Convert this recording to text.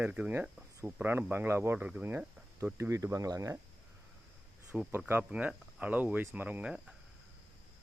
இருக்குதுங்க. சூப்பரான பங்களாவோடு இருக்குதுங்க. தொட்டி வீட்டு பங்களாங்க. சூப்பர் காப்புங்க. அளவு வயசு மரமுங்க.